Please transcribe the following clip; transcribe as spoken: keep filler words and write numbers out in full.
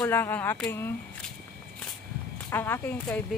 Lang ang aking ang aking kaibigan.